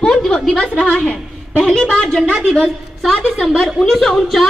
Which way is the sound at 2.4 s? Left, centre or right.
Centre.